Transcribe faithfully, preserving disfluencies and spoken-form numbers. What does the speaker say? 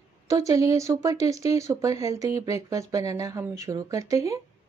तो चलिए super tasty super healthy breakfast बनाना हम शुरू करते हैं।